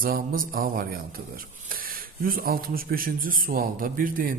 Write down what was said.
Cavabımız A variantıdır. 165-ci sualda bir DNT.